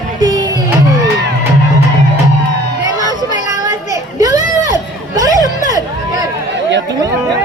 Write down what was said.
दे मावशीबाईला आवाज दे. देवा आवाज, करो हिम्मत.